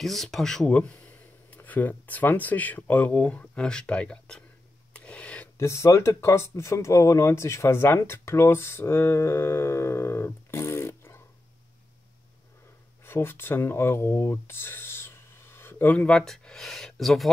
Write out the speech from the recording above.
Dieses Paar Schuhe für 20 Euro ersteigert. Das sollte kosten 5,90 Euro Versand plus 15 Euro irgendwas. Sofort.